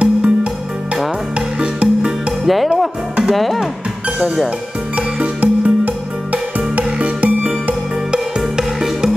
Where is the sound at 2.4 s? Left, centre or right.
Centre.